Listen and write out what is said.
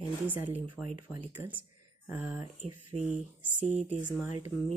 And these are lymphoid follicles. If we see these MALT